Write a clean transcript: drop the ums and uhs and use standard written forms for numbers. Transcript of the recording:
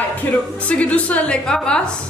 Så kan du sidde og lægge op også?